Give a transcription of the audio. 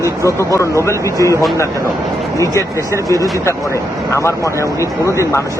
যত বড় নোবেল বিজয়ী হন না কেন, নিজের দেশের বিরোধিতা করে আমার মনে হয় উনি কোনোদিন মানুষের।